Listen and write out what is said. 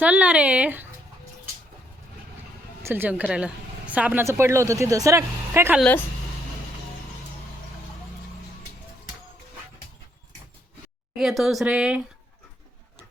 चल ना रे, चल जेवण करायला. साबणाचं पडलं होतं तिथं. सरक, काय खाल्लंस? घेतोस रे.